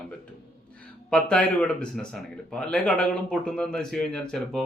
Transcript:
പറ്റും. 10,000 രൂപയുടെ ബിസിനസ് ആണെങ്കിൽ പല കടകളും പൊട്ടുന്നതെന്ന് വെച്ച് കഴിഞ്ഞാൽ ചിലപ്പോൾ